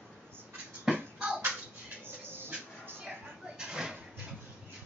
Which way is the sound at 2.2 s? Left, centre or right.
Right.